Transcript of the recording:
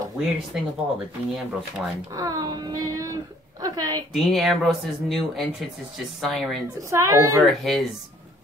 The weirdest thing of all, the Dean Ambrose one. Oh, man. Okay. Dean Ambrose's new entrance is just sirens over his.